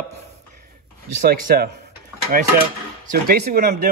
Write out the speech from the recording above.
Just like so. All right, so basically what I'm doing.